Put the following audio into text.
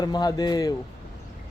Mahadev.